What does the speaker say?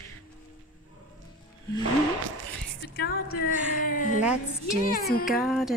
It's the garden. Let's do some garden.